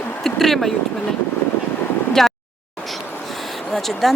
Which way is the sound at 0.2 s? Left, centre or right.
Centre.